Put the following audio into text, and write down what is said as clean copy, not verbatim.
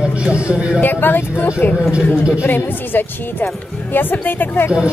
Jak balit kluky? Prej musíš začít. Já jsem tady takhle jako.